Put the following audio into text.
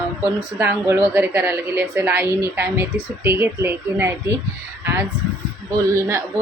पण सुद्धा आंघोळ वगैरे करायला गेली असेल. आईने काय माहिती सुट्टी घेतली की नाही ती आज. बोलणं.